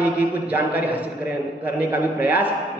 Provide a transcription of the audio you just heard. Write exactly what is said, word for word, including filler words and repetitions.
की कुछ जानकारी हासिल करें करने का भी प्रयास।